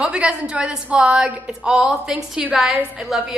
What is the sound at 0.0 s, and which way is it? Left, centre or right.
A woman's voice, centre.